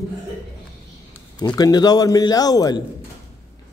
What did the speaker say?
ممكن ندور من الأول.